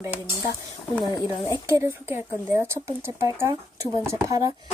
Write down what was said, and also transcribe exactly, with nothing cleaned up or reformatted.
멜입니다. 오늘 이런 액괴를 소개할 건데요. 첫 번째 빨강, 두 번째 파랑,